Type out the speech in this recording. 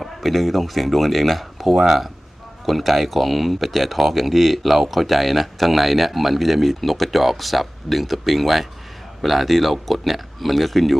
เป็นเรื่องที่ต้องเสี่ยงดวงกันเองนะ เพราะว่า กลไกของประแจ torque อย่างที่เราเข้าใจนะ ข้างในเนี่ยมันก็จะมีนกกระจอกสับดึงสปริงไว้ เวลาที่เรากดเนี่ยมันก็ขึ้นอยู่